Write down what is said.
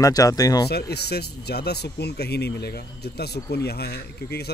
चाहते हो? सर इससे ज़्यादा सुकून कहीं नहीं मिलेगा जितना सुकून यहाँ है, क्योंकि सर।